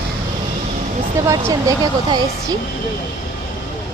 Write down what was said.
বুঝতে পারছেন দেখে কোথায় এসছি?